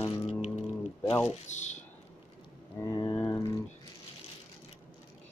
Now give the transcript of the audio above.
Belts and.